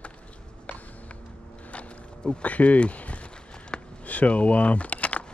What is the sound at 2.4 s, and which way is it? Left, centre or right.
Speech, left.